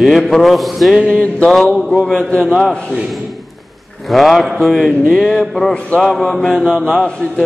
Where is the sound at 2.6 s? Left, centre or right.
Centre.